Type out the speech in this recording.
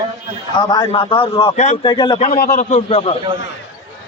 হ্যাঁ ভাই, মাথার রক্ত উঠে গেলে। কেন মাথা রক্ত উঠবে আপনার?